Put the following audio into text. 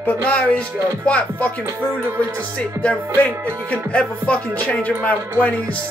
But now it's quite fucking foolery to sit there and think that you can ever fucking change a man when he's